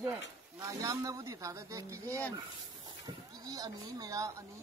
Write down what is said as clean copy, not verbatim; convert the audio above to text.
ꯉꯥ ꯌꯥꯝꯅꯕꯨꯗꯤ ꯊꯥꯗꯗꯦ, ꯀꯦꯖꯤ 2 ꯃꯌꯥ, 2꯫